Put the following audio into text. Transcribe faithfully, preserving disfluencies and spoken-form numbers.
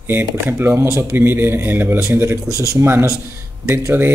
Eh, por ejemplo, vamos a oprimir en, en la evaluación de recursos humanos. Dentro de